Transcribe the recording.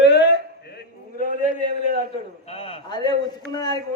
ఉంగరం లేదు ఏమి లేదు అంటాడు. అదే ఉంచుకున్న దానికి.